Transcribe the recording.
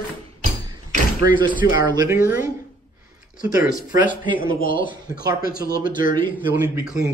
This brings us to our living room. So there is fresh paint on the walls. The carpet's a little bit dirty. They will need to be cleaned.